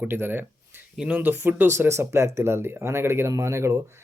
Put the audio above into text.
ಕೊಟ್ಟಿದ್ದಾರೆ. ಇನ್ನೊಂದು ಫುಡ್ಡು ಸರಿ ಸಪ್ಲೈ ಆಗ್ತಿಲ್ಲ ಅಲ್ಲಿ ಆನೆಗಳಿಗೆ. ನಮ್ಮ ಆನೆಗಳು.